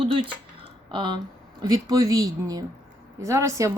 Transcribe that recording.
Будуть відповідні. І зараз я